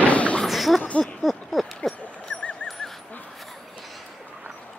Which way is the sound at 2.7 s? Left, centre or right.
Centre.